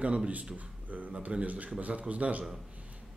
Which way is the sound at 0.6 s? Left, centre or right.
Right.